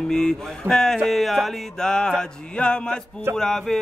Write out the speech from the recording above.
É realidade, a mais pura verdade.